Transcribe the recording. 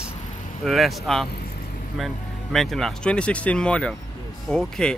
Less maintenance. 2016 model. Yes. Okay.